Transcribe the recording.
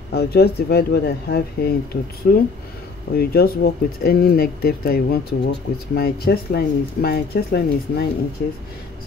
I'll just divide what I have here into two, or you just work with any neck depth that you want to work with. My chest line is 9 inches.